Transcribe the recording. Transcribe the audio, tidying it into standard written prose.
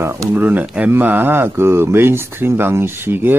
오늘은 엠마 그 mainstream 방식의.